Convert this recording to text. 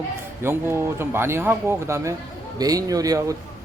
연구 좀 많이 하고, 그 다음에 메인 요리하고.